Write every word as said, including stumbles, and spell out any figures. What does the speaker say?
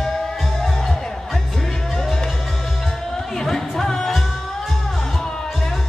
ฮัชชา มาแล้ว